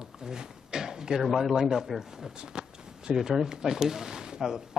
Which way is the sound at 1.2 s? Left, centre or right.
Centre.